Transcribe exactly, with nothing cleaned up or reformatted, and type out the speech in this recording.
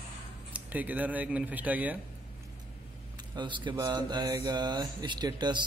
ठीक, इधर एक मैनिफेस्ट आ गया और उसके बाद आएगा स्टेटस।